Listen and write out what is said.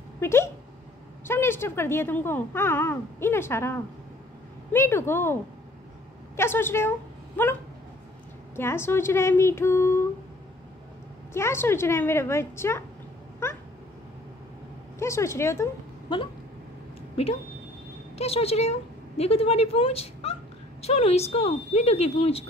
मीठी, सबने डिस्टर्ब कर दिया तुमको। हाँ, इन सारा मीठू को क्या सोच रहे हो? बोलो, क्या सोच रहे हैं मीठू? क्या सोच रहे हैं मेरा बच्चा? हाँ, क्या सोच रहे हो तुम? बोलो मीठू, क्या सोच रहे हो? देखो तुम्हारी पूंछ। हाँ, छोड़ो इसको, मीठू की पूंछ।